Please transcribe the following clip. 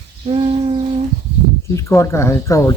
อืม คิดก่อนก็ให้เก้า